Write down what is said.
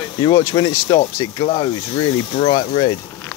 You watch when it stops, it glows really bright red.